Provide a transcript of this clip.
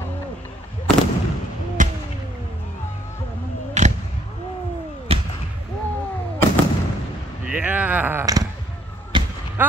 Yeah.